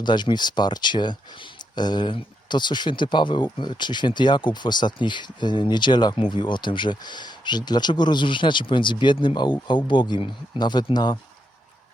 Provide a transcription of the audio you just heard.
Dać mi wsparcie. To, co święty Paweł czy święty Jakub w ostatnich niedzielach mówił o tym, że dlaczego rozróżniacie pomiędzy biednym a ubogim, nawet na